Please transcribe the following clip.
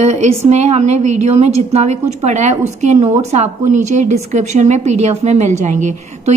इसमें हमने वीडियो में जितना भी कुछ पढ़ा है उसके नोट्स आपको नीचे डिस्क्रिप्शन में PDF में मिल जाएंगे। तो।